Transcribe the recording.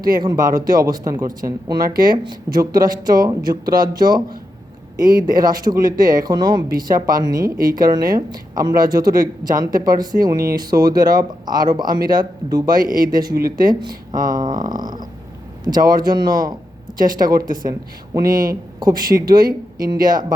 এখন ভারতে অবস্থান করছেন। ওনাকে যুক্তরাষ্ট্র, যুক্তরাজ্য এই রাষ্ট্রগুলিতে এখনও ভিসা পাননি। এই কারণে আমরা যতটুকু জানতে পারছি উনি সৌদি আরব, আরব আমিরাত, দুবাই এই দেশগুলিতে যাওয়ার জন্য চেষ্টা করতেছেন। উনি খুব শীঘ্রই ইন্ডিয়া।